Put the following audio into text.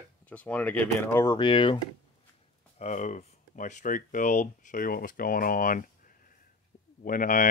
Just wanted to give you an overview of my Strake build, show you what was going on. When I